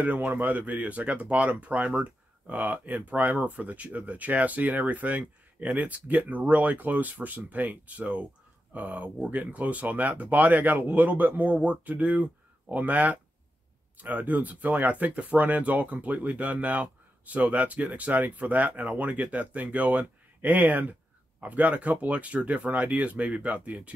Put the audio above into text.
In one of my other videos, I got the bottom primered in primer for the chassis and everything, and it's getting really close for some paint. So we're getting close on that. The body, I got a little bit more work to do on that, doing some filling. I think the front end's all completely done now, so that's getting exciting for that, and I want to get that thing going. And I've got a couple extra different ideas maybe about the interior.